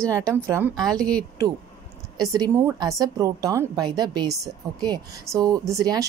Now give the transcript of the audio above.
Atom from aldehyde 2 is removed as a proton by the base. Okay, so this reaction.